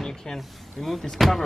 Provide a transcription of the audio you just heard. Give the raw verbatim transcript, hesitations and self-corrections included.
You can remove this cover.